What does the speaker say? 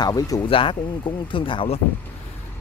Với chủ giá cũng thương thảo luôn.